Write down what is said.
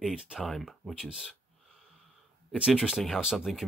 8 time, which is, it's interesting how something can